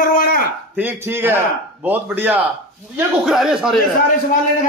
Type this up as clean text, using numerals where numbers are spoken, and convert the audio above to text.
ठीक, ठीक है। हाँ। बहुत बढ़िया। ये कुकर आ रहे हैं सारे। ये सारे सामान लेने।